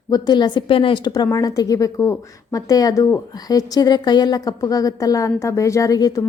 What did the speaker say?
ಗೊತ್ತಿಲ್ಲ ಸಿಪ್ಪೆನ ಎಷ್ಟು ಪ್ರಮಾಣ ತೆಗಿಬೇಕು, ಮತ್ತು ಅದು ಹೆಚ್ಚಿದರೆ ಕೈಯೆಲ್ಲ ಕಪ್ಪಗಾಗುತ್ತಲ್ಲ ಅಂತ ಬೇಜಾರಿಗೆ ತುಂಬ.